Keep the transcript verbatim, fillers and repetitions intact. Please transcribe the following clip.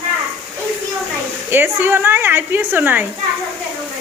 SEO নাই। SEO নাই, আইপিএসও নাই। চার্জার।